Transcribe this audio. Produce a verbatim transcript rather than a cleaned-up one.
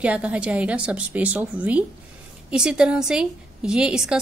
क्या कहा जाएगा? Subspace of we. इसी तरह से ये इसका।